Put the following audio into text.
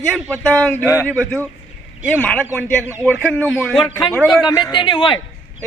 પતંગ, દોરી બધું એ મારા કોન્ટેક્ટ ઓળખાણ નું મોણે. ઓળખાણ તો ગમે તેની હોય.